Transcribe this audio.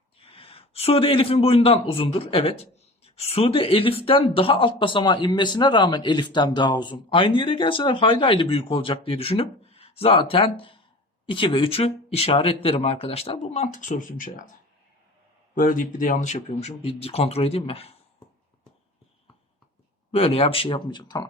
Sude Elif'in boyundan uzundur. Evet. Sude Elif'ten daha alt basamağa inmesine rağmen Elif'ten daha uzun. Aynı yere gelseler hayli hayli büyük olacak diye düşünüp zaten 2 ve 3'ü işaretlerim arkadaşlar. Bu mantık sorusuymuş herhalde. Böyle deyip bir de yanlış yapıyormuşum. Bir kontrol edeyim mi? Böyle ya, bir şey yapmayacağım. Tamam.